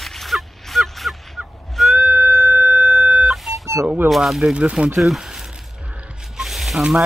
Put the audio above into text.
So we'll live dig this one too. I'm